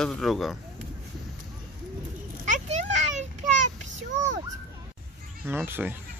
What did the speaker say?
Drugą. A ty masz przepsuć. No psuj.